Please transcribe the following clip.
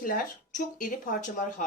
Çok iri parçalar.